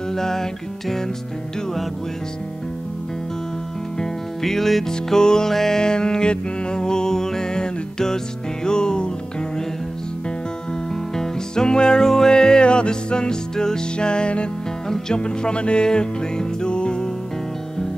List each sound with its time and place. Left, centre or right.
0.1 s music: centre
4.0 s music: centre
11.1 s music: centre